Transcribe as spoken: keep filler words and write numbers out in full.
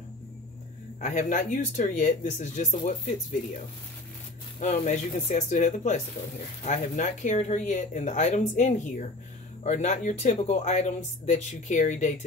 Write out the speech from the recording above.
I have not used her yet. This is just a what fits video. Um, as you can see, I still have the plastic on here. I have not carried her yet, and the items in here are not your typical items that you carry day to